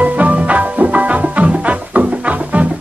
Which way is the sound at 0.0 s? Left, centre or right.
Right.